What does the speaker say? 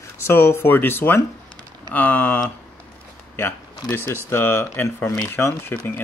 So for this one, yeah, this is the information, shipping.